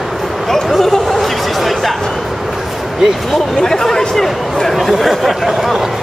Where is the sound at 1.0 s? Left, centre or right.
Centre.